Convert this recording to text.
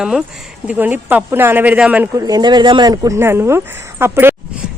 ఇదిగోండి పప్పు నానబెడదాం ఎండబెడదామని అనుకుంటున్నాను. అప్పుడే.